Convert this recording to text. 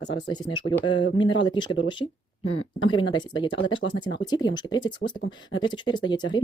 Зараз зі знижкою. Мінерали трішки дорожчі. Там гривень на 10, здається, але теж класна ціна. Оці кремушки 30 з хвостиком, 34, здається, гривні.